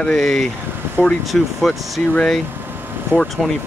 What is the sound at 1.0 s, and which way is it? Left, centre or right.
Speech, right.